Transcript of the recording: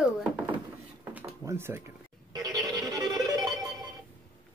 1 second.